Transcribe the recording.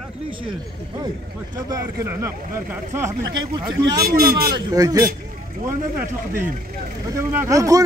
نيشان انت بارك هنا بارك عند صاحبي كيقول 900 ولا. وأنا بعت القديم. هذا معك. قول.